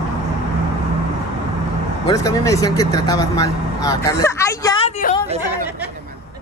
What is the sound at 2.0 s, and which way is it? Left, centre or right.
Speech, centre.